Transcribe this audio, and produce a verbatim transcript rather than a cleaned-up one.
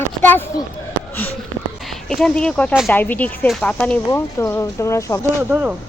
এখান থেকে কটা ডায়াবেটিক্সের পাতা নেব, তো তোমরা সব ধরো ধরো।